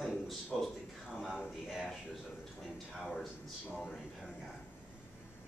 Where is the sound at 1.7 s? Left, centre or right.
Centre.